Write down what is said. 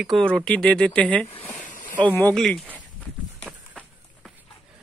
को रोटी दे देते हैं। और मोगली।